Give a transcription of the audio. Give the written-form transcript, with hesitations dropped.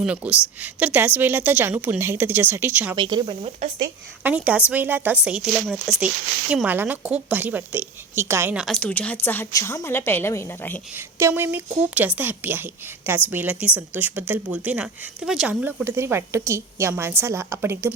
नकोस. तर त्याच वेळेला आता जानू पुन्हा एकदा तिच्यासाठी चहा वगैरे बनवत असते आणि त्याच वेळेला आता सई तिला म्हणत असते की मला ना खूप भारी वाटते की काय ना आज तुझ्या हातचा हा चहा मला प्यायला मिळणार आहे, त्यामुळे मी खूप जास्त हॅप्पी आहे. त्याच वेळेला ती संतोषबद्दल बोलते ना, तेव्हा जानूला कुठेतरी वाटतं की या माणसाला आपण एकदम.